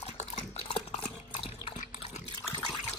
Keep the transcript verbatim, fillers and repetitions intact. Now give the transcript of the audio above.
(no speech)